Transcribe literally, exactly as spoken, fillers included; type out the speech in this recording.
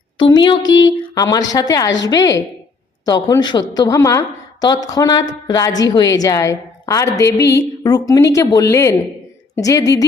তুমিও কি আমার সাথে আসবে? তখন সত্যভামা তৎক্ষণাৎ রাজি হয়ে যায়। আর দেবী রুক্মিণীকে বললেন যে, দিদি।